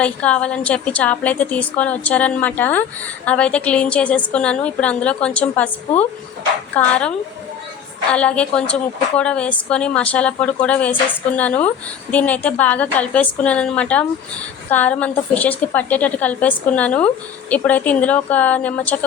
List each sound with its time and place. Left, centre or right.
0.0 s a woman's voice: centre
6.7 s a woman's voice: centre
8.1 s a woman's voice: centre